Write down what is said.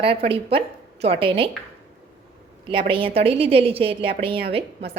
વારાફળી ઉપર ચોટે નહીં. એટલે આપણે અહીંયા તળી લીધેલી છે, એટલે આપણે અહીંયા હવે મસાલો.